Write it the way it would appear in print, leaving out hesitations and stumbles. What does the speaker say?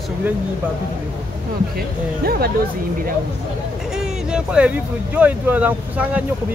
Suubira ennyimba mpitirivu. Naye obadde oziyimbirawo? Nenkola ebivulu. Joy, nkusanga nnyo ku.